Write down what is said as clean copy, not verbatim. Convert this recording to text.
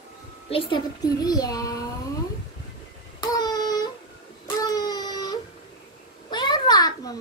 Please dapat biru ya. Pum, pum. Perak.